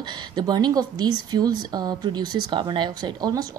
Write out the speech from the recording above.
The burning of these fuels produces carbon dioxide. Almost